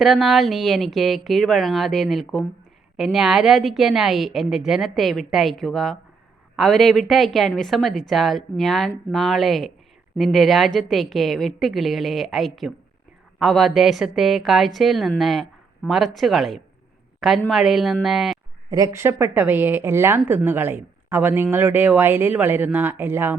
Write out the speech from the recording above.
എത്രനാൾ നീ എനിക്ക് കീഴ്വഴങ്ങാതെ നിൽക്കും? എന്നെ ആരാധിക്കാനായി എന്റെ ജനത്തെ വിട്ടയക്കുക. അവരെ വിട്ടയക്കാൻ വിസമ്മതിച്ചാൽ ഞാൻ നാളെ നിന്റെ രാജ്യത്തേക്ക് വെട്ടുക്കിളികളെ അയക്കും. അവ ദേശത്തെ കാഴ്ചയിൽ നിന്ന് മറച്ചു കളയും. കന്മഴയിൽ നിന്ന് രക്ഷപ്പെട്ടവയെ എല്ലാം തിന്നുകളയും. അവ നിങ്ങളുടെ വയലിൽ വളരുന്ന എല്ലാ